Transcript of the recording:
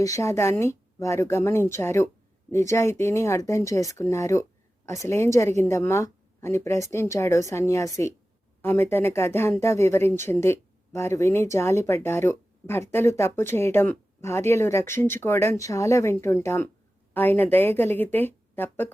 విషాదాన్ని వారు గమనించారు. నిజాయితీని అర్థం చేసుకున్నారు. అసలేం జరిగిందమ్మా అని ప్రశ్నించాడు సన్యాసి. ఆమె తన కథ అంతా వివరించింది. వారు విని జాలిపడ్డారు. భర్తలు తప్పు చేయడం, భార్యలు రక్షించుకోవడం చాలా వింటుంటాం. ఆయన దయగలిగితే తప్పకుండా.